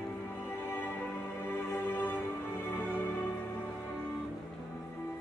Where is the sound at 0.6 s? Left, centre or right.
Left.